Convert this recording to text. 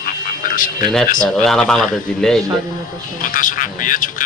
November. Ini ওই আঁরা বাংলাদেশ দিলে এইলে। Kota Surabaya juga.